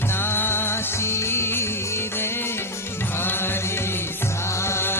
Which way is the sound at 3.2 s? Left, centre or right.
Left.